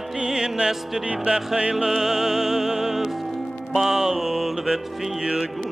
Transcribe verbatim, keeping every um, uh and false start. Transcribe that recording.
אין עס טריף דער חלף, באלד וועט פון איר.